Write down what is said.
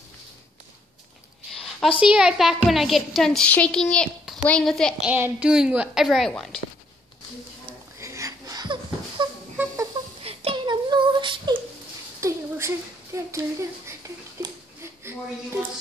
I'll see you right back when I get done shaking it, playing with it, and doing whatever I want. More you.